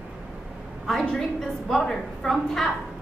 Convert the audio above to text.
I drink this water from tap.